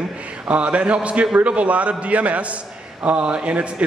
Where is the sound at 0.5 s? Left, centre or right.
Right.